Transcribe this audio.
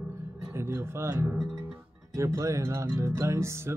And you'll find you're playing on the dice.